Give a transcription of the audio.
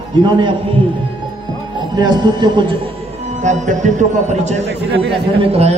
जिन्होंने अपने अस्तित्व को का व्यक्तित्व का परिचय उत्तराखंड में कराया।